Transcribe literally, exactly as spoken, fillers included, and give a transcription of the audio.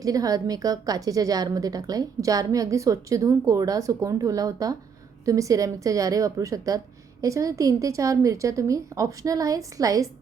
घेतलेली हळद मी एका काचेच्या जारमध्ये टाकलं आहे. जार मी अगदी स्वच्छ धुवून कोरडा सुकवून ठेवला होता. तुम्ही सिरॅमिकचा जारही वापरू शकतात. याच्यामध्ये तीन ते चार मिरच्या तुम्ही ऑप्शनल आहे स्लाइस.